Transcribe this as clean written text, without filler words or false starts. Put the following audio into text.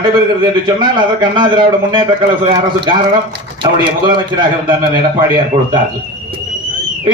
நடைபெறுகிறது என்று சொன்னால் அதற்கு அண்ணா திராவிட முன்னேற்ற கழக அரசு காரணம். நம்முடைய முதலமைச்சராக இருந்த அண்ணன் எடப்பாடியார் கொடுத்தார்கள்.